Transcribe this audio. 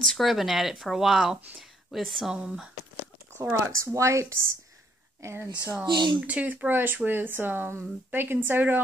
Scrubbing at it for a while with some Clorox wipes and some toothbrush with some baking soda.